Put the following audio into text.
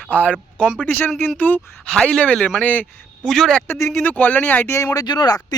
আর competition কিন্তু high লেভেলের, মানে পুজোর একটা দিন কিন্তু কল্যাণী আইটিআই মোড়ের জন্য রাখতেই।